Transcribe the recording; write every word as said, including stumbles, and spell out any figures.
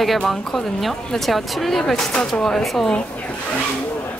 되게 많거든요. 근데 제가 튤립을 진짜 좋아해서.